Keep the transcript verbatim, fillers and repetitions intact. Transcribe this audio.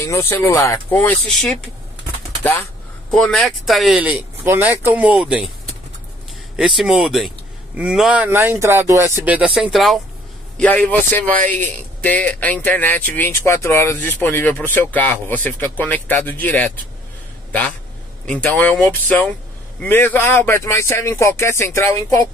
No celular com esse chip, tá? Conecta ele, conecta o modem, esse modem na, na entrada U S B da central, e aí você vai ter a internet vinte e quatro horas disponível para o seu carro. Você fica conectado direto, tá? Então é uma opção mesmo. Ah, Alberto, mas serve em qualquer central, em qualquer